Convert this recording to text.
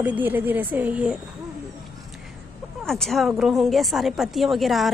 अभी धीरे धीरे से ये अच्छा ग्रो होंगे, सारे पत्तियाँ वगैरह आ।